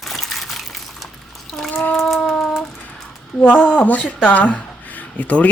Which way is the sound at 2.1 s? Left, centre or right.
Centre.